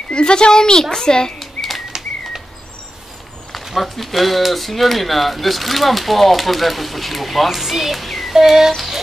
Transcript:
Facciamo un mix. Ma signorina, descriva un po' cos'è questo cibo qua. Sì.